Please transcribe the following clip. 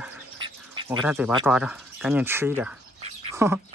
我给它嘴巴抓着，赶紧吃一点。